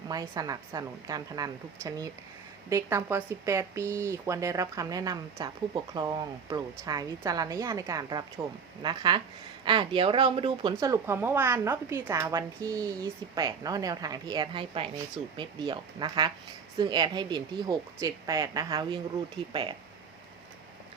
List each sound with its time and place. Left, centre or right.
0.1 s speech: centre